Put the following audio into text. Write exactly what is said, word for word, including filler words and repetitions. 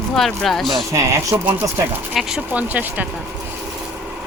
ধোয়ার brush. Brush, হ্যাঁ, একশো পঞ্চাশ টাকা। একশো পঞ্চাশ টাকা।